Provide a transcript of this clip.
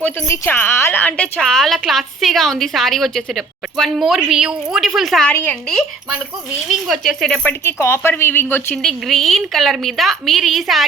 పోతుంది. చాలా అంటే చాలా క్లాసీగా ఉంది sorry వచ్చేసేటప్పుడు. One more beautiful sorry అండి. మనకు వీవింగ్ వచ్చేసేటప్పటికి కాపర్ వీవింగ్ వచ్చింది గ్రీన్ కలర్ మీద. మీరు ఈ సారీ.